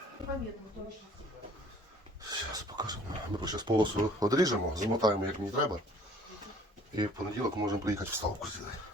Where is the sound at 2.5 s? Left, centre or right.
Centre.